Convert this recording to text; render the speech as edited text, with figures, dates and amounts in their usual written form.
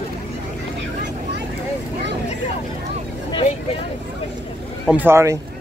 I'm sorry.